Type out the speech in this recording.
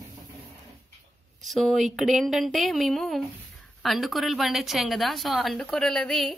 So ఇక్కడ ఏంటంటే మేము అండుకొర్రలు పండించాం కదా, సో అండుకొర్రలది.